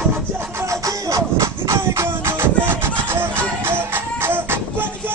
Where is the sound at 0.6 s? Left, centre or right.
Right.